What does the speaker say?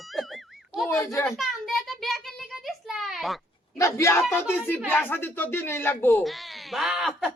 ও তো কান্দে তো বিয়া কেন লিগা দিছলাই? না, বিয়া তো দিছি, বিয়া শাদী তো দিনই লাগবো। বা।